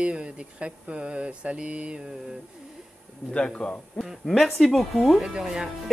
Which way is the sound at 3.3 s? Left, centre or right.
Left.